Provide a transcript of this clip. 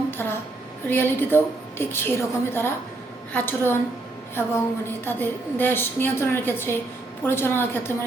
তারা রিয়ালিটিতেও ঠিক সেই রকমই তারা আচরণ এবং মানে তাদের দেশ নিয়ন্ত্রণের ক্ষেত্রে, পরিচালনার ক্ষেত্রে মানে।